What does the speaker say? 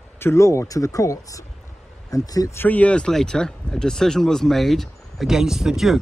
To law, to the courts. And 3 years later, a decision was made against the Duke.